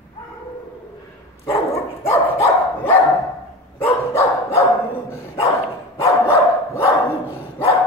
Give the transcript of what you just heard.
(no speech)